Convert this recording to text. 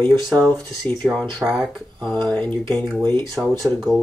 Yourself to see if you're on track and you're gaining weight. So I would set a goal.